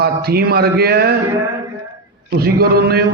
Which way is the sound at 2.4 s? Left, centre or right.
Right.